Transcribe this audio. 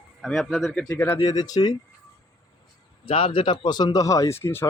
আমি আপনাদেরকে ঠিকানা দিয়ে দিচ্ছি, যার যেটা পছন্দ হয় স্ক্রিনশট।